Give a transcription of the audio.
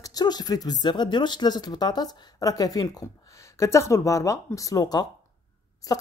كثروش الفريت بزاف، غديروا شي ثلاثة البطاطات راه كافينكم. كتاخذوا الباربه مسلوقة.